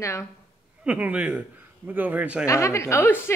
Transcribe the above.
No. I don't either. Let me go over here and say hi. I have an ocean.